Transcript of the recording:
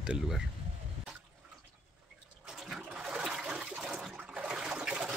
Del lugar.